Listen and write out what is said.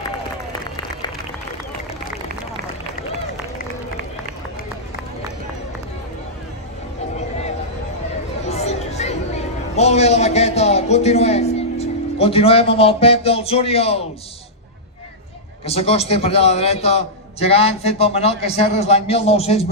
Molt bé la maqueta, continuem. Continuem amb el Pep dels Oriols, que s'acosta per allà a la dreta, gegant fet pel Manel Casserres l'any 1900.